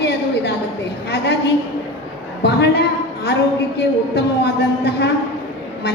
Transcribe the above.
ಅದು ಇದಾಗುತ್ತೆ. ಹಾಗಾಗಿ ಬಹಳ ಆರೋಗ್ಯಕ್ಕೆ ಉತ್ತಮವಾದಂತಹ.